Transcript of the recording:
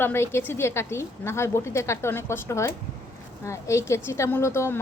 আমরা এই কেচি দিয়ে কাটি, না হয় বটি দিয়ে কাটতে অনেক কষ্ট হয়। এই কেচিটা মূলত।